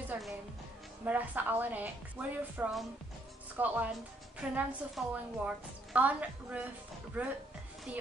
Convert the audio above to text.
Username, Marissa Allen X. Where you're from, Scotland. Pronounce the following words. Un, roof, root,